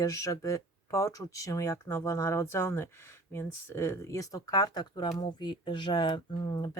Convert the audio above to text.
Żeby poczuć się jak nowonarodzony. Więc jest to karta, która mówi, że